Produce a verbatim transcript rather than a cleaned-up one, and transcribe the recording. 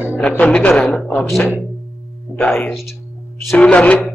Electron निकल रहा है ना, ऑक्सीडाइज्ड। सिमिलरली।